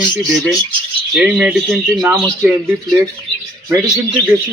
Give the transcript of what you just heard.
দেবেন। এই মেডিসিনটির নাম হচ্ছে এমবিপ্লেক্স। মেডিসিনটি বেশি।